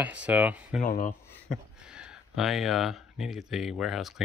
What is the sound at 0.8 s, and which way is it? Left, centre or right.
Speech, left.